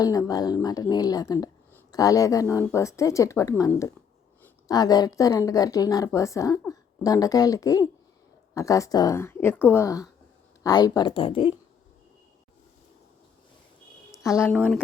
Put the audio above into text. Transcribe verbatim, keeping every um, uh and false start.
కాలనివ్వాలన్నమాట, నీళ్ళు లేకుండా. కాలేగా నూనె పోస్తే చిటపట మందు. ఆ గరిటతో రెండు గరిటెలున్నర పోసా. దొండకాయలకి కాస్త ఎక్కువ ఆయిల్ పడుతుంది. అలా నూనె.